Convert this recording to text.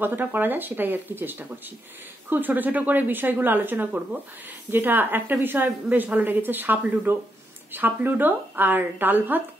কতটা করা যায় সেটাই আর কি চেষ্টা করছি। খুব ছোট ছোট করে বিষয়গুলো আলোচনা করব। যেটা একটা বিষয় বেশ ভালো লেগেছে, সাপ লুডো আর ডাল ভাত।